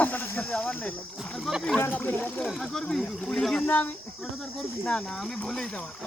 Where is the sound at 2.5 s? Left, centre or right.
Centre.